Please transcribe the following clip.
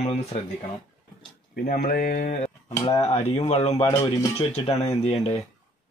നമ്മളൊന്ന് ശ്രദ്ധിക്കണം. പിന്നെ നമ്മളെ അരിയും വെള്ളവും പാടെ ഒരുമിച്ച് വെച്ചിട്ടാണ് എന്ത് ചെയ്യേണ്ടത്,